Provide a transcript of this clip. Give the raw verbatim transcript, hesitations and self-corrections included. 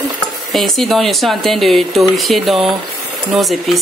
Et ici, donc, je suis en train de torréfier dans nos épices.